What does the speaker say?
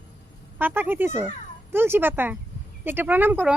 পাতা খাইতেছো? তুলসী পাতা। একটা প্রণাম করো।